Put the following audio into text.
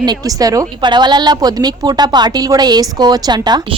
ఎక్కిస్తారు. ఈ పడవలల్లో పొద్దుమికి పూట పార్టీలు కూడా వేసుకోవచ్చు అంట. ఈ